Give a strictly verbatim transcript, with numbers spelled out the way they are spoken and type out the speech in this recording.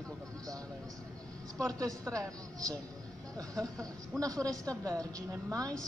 Può capitare. Sport estremo. Sempre. Una foresta vergine mai.